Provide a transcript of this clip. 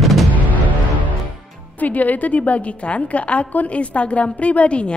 Video itu dibagikan ke akun Instagram pribadinya.